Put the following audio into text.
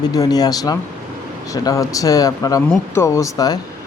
Video নিয়ে আসলাম। সেটা হচ্ছে আপনারা মুক্ত অবস্থায়।